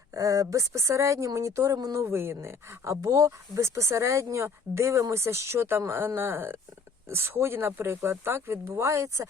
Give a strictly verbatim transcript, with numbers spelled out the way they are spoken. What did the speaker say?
Е, Безпосередньо моніторимо новини або безпосередньо дивимося, що там е, на сході, наприклад, так відбувається.